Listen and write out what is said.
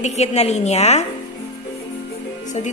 Dikit na linya. So,